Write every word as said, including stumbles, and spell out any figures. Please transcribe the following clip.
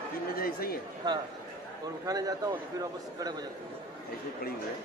तीन बजे ऐसे ही है। हाँ, और उठाने जाता हूँ तो फिर वापस कड़क हो जाती है। ऐसे ही पड़ी हुई है।